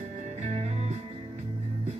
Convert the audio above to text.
(no speech)